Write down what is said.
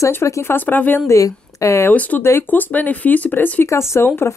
Para quem faz para vender. Eu estudei custo-benefício e precificação para